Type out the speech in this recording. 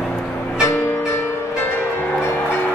(no speech)